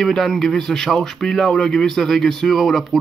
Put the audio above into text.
Dann gewisse Schauspieler oder gewisse Regisseure oder